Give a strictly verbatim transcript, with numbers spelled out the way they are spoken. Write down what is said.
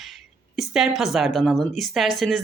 İster pazardan alın, isterseniz.